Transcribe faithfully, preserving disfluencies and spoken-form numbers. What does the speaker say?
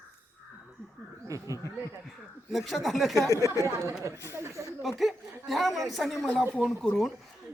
लक्षात आलं का? ओके. त्या माणसाने मला फोन करून.